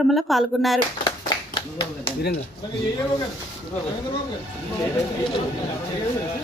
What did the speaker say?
పాల్గొన్నారు.